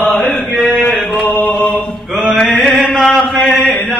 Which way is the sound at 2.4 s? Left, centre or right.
Centre.